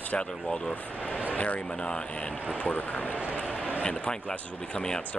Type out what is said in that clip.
Statler Waldorf, Harry Manah, and Reporter Kermit. And the pint glasses will be coming out.